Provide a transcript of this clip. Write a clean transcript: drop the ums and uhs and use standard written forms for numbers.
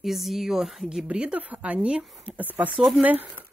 Из ее гибридов они способны